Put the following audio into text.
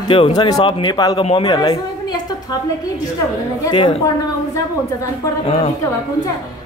त्यो हुन्छ नि सब नेपालको मम्मीहरूलाई। समय पनि यस्तो थपले केही डिस्टर्ब हुँदैन क्या, झन् पढ्नमा ऊर्जा पो हुन्छ, झन् पढ्दा पढ्दा दिक्क भएको हुन्छ।